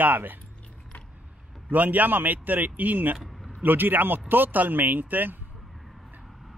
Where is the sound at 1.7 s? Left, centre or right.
Right.